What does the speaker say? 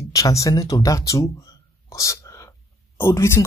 Transcendent of that too? Because how do you think?